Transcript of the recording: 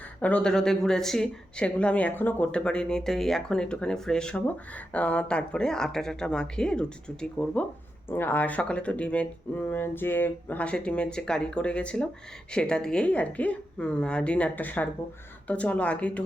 রোদে রোদে ঘুরেছি, সেগুলো আমি এখনও করতে পারিনি। তাই এখন একটুখানি ফ্রেশ হব, তারপরে আটা টাটা মাখিয়ে রুটি টুটি করব। আর সকালে তো ডিমের যে হাঁসের ডিমের যে কারি করে গেছিলাম সেটা দিয়েই আর কি ডিনারটা সারবো। তো চলো আগে একটু।